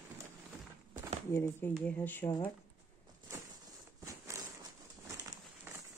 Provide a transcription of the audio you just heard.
ये देखिए, ये है शर्ट।